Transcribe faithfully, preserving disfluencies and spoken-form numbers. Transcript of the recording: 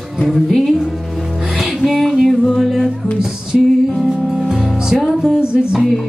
Пули, не неволя, отпусти, все позади.